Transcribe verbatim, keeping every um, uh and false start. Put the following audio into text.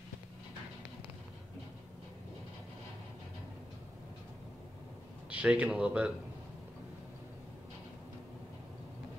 Shaking a little bit.